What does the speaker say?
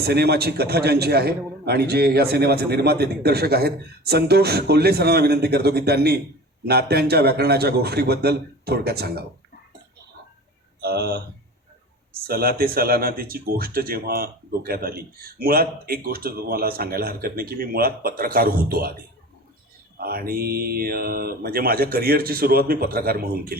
सिनेमाची कथा ज्यांची आहे आणि जे या सिनेमाचे निर्माते दिग्दर्शक आहेत, संतोष कोल्हे सरांना विनंती करतो की त्यांनी नात्यांच्या व्याकरणाच्या गोष्टीबद्दल थोडक्यात सांगावं. सला ते सलानातेची गोष्ट जेव्हा डोक्यात आली, मुळात एक गोष्ट तुम्हाला सांगायला हरकत नाही की मी मुळात पत्रकार होतो आधी आणि म्हणजे माझ्या करिअरची सुरुवात मी पत्रकार म्हणून केली.